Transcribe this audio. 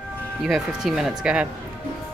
You have 15 minutes. Go ahead.